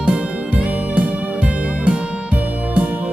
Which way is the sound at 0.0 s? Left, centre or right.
Right.